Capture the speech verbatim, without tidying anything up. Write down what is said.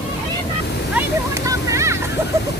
เฮ้ยพี่วุฒิลงนะ